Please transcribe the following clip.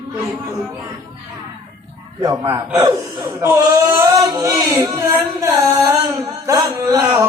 เที่ยวมา โอ้ยเงินนางตั้งเล่า